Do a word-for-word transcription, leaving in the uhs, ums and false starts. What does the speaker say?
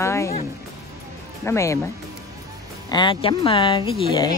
Nó mềm á. À chấm cái gì vậy?